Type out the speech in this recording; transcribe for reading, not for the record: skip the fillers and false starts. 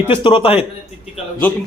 किती स्रोत आहेत जो.